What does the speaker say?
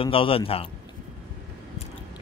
跟高赞茶。